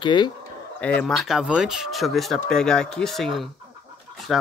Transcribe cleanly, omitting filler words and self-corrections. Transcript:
Ok? É marca Avante. Deixa eu ver se dá pra pegar aqui sem.